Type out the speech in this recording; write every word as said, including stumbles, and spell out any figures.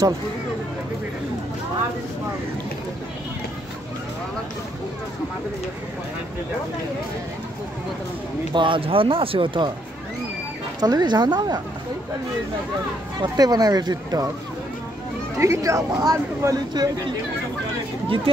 चल। बा झरना छै ओतऽ। चलबी झरना मे? ओते बनेबै टिकटॉक। टिकटॉक बोलै छै। जीते।